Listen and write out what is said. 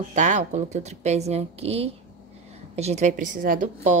Tá, eu coloquei o tripézinho aqui. A gente vai precisar do pó.